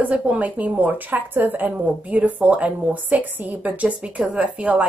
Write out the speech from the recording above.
It will make me more attractive and more beautiful and more sexy, but just because I feel like